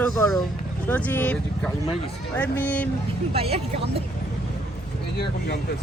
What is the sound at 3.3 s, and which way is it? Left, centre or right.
Speech, centre.